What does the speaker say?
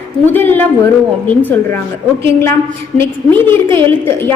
முதல்ல வரும் அப்படின்னு சொல்கிறாங்க. ஓகேங்களா? நெக்ஸ்ட் மீதி இருக்க எழுத்து.